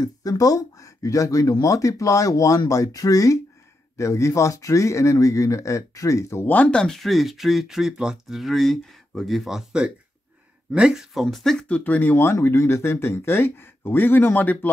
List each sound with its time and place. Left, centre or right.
0.0 s speech: left
4.0 s speech: left
6.4 s speech: left
6.8 s speech: centre
11.7 s speech: left